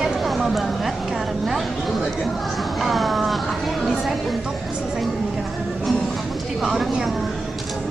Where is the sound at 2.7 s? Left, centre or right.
Centre.